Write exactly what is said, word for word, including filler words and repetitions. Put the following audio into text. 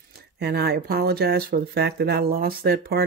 And I apologize for the fact that I lost that part.